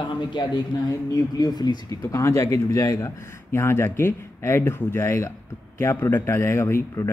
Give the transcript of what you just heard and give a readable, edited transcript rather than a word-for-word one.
हमें क्या देखना है, न्यूक्लियोफिलिसिटी। तो कहाँ जाके जुड़ जाएगा, यहाँ जाके ऐड हो जाएगा। तो क्या प्रोडक्ट आ जाएगा भाई,